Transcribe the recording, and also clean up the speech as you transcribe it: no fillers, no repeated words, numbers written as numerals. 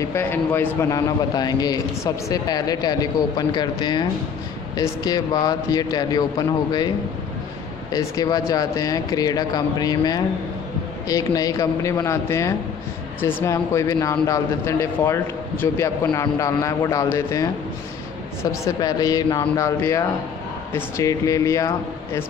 पे इनवॉइस बनाना बताएंगे। सबसे पहले टैली को ओपन करते हैं। इसके बाद ये टैली ओपन हो गई। इसके बाद जाते हैं create a company में, एक नई कंपनी बनाते हैं जिसमें हम कोई भी नाम डाल देते हैं, डिफ़ॉल्ट जो भी आपको नाम डालना है वो डाल देते हैं। सबसे पहले ये नाम डाल दिया, स्टेट ले लिया, इस।